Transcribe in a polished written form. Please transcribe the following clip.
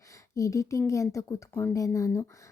ಎಡಿಟಿಂಗ್ಗೆ ಅಂತ ಕೂತ್ಕೊಂಡೆ ನಾನು.